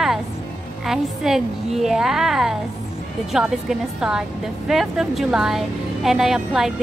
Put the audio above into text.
I said yes. The job is gonna start the 5th of July, and I applied.